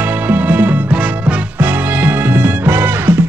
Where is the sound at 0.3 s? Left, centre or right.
Right.